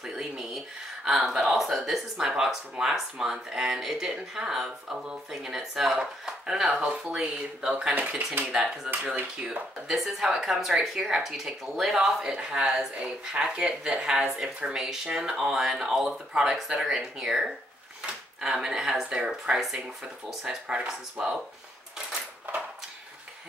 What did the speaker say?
Completely me. But also, this is my box from last month, and it didn't have a little thing in it, so I don't know, hopefully they'll kind of continue that because that's really cute. This is how it comes right here. After you take the lid off, it has a packet that has information on all of the products that are in here, and it has their pricing for the full-size products as well.